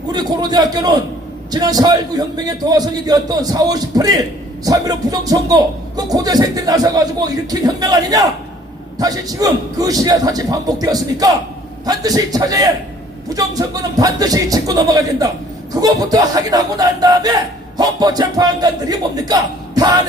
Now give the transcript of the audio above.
우리 고려대학교는 지난 4.19 혁명의 도화선이 되었던 4월 18일 3.15 부정선거 그 고대생들이 나서가지고 일으킨 혁명 아니냐? 다시 지금 그 시기가 다시 반복되었으니까 반드시 차제에 부정선거는 반드시 짚고 넘어가야 된다. 그거부터 확인하고 난 다음에 헌법재판관들이 뭡니까? 탄핵.